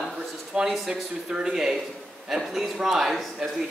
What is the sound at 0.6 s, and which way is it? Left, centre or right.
A man's voice, centre.